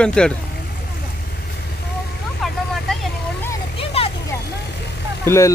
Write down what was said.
ಅಂತ ಹೇಳ್ರಿ. ಇಲ್ಲ.